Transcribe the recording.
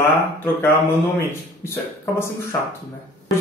Trocar manualmente. Isso acaba sendo chato, né?